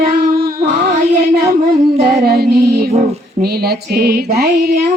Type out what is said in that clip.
ఆయన ముందర నీవు నిలచే ధైర్యం.